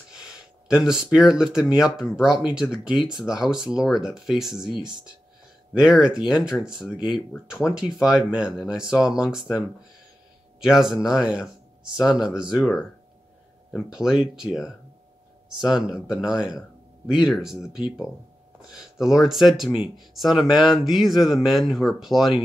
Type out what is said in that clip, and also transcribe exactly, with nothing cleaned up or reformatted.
Then the Spirit lifted me up and brought me to the gates of the house of the Lord that faces east. There at the entrance to the gate were twenty-five men, and I saw amongst them Jaazaniah, son of Azzur, and Pelatiah, son of Benaiah, leaders of the people. The Lord said to me, Son of man, these are the men who are plotting